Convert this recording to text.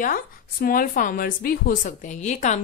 या small farmers भी हो सकते हैं। ये काम।